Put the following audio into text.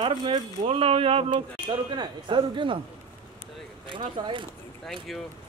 यार मैं बोल रहा हूँ आप लोग। सर रुके ना, सर रुके ना। Thank you.